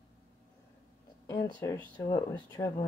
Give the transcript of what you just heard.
Answers to what was troubling.